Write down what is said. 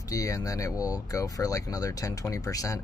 And then it will go for like another 10-20%.